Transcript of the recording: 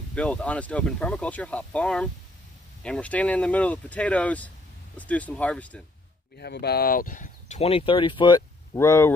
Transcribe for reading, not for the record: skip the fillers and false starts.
Bill with Honest Open Permaculture, Hop Farm, and we're standing in the middle of the potatoes. Let's do some harvesting. We have about 20, 30 foot row.